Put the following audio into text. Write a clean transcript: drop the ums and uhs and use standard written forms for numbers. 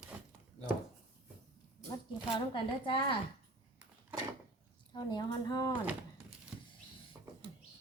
No. มากินข้าวนำกันเด้อจ้าข้าวเหนียวฮ้อนๆ